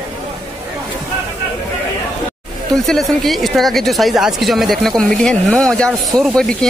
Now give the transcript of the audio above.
तुलसी लहसुन की इस प्रकार की जो साइज आज की जो हमें देखने को मिली है 9,100 रुपये बिकी।